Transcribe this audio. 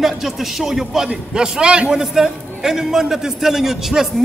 Not just to show your body. That's right. You understand? Any man that is telling you dress